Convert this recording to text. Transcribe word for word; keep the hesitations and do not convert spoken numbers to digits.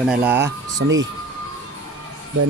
Bên này là Sony. Bên